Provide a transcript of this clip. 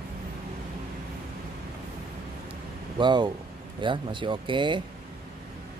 Wow, ya masih oke.